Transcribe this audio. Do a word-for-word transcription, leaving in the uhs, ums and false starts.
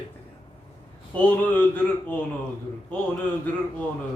Yani. O onu öldürür, o onu öldürür. O onu öldürür, o onu.